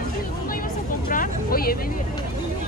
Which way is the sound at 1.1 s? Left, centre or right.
Left.